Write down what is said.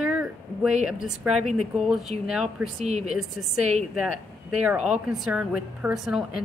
Another way of describing the goals you now perceive is to say that they are all concerned with personal